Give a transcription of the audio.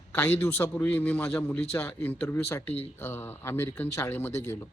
काही दिवसापूर्वी मी माझ्या मुलीच्या इंटरव्ह्यूसाठी अमेरिकन शाळेमध्ये गेलो.